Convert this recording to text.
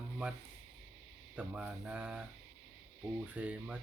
namattamānā pūjema